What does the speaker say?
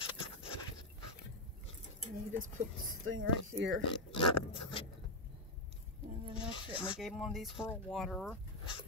And you just put this thing right here. And then that's it. And we gave him one of these for a waterer.